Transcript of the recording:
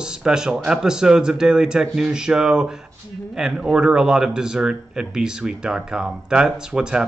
Special episodes of Daily Tech News Show, and order a lot of dessert at bsweet.com. That's what's happening.